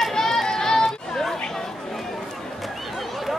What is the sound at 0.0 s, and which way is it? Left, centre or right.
Music, centre.